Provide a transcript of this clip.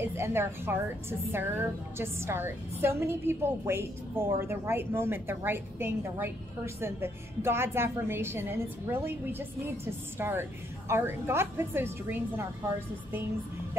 Is in their heart to serve, just start. So many people wait for the right moment, the right thing, the right person, the God's affirmation, and it's really, we just need to start. God puts those dreams in our hearts, those things.